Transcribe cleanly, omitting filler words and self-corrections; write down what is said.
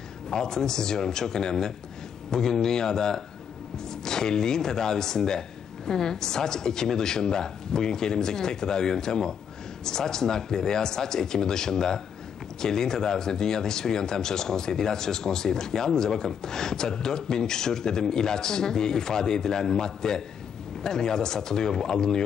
Altını çiziyorum, çok önemli. Bugün dünyada kelliğin tedavisinde saç ekimi dışında, bugünkü elimizdeki tek tedavi yöntemi o. Saç nakli veya saç ekimi dışında kelliğin tedavisinde dünyada hiçbir yöntem söz konusu değil, ilaç söz konusu değildir. Yalnızca bakın, mesela 4000 küsür dedim ilaç diye ifade edilen madde dünyada satılıyor, bu alınıyor.